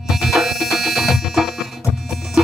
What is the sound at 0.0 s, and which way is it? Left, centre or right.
Music, centre.